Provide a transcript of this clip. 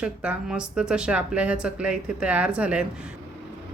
शकता, मस्तच अशा आपल्या ह्या चकल्या इथे तयार झाल्या आहेत.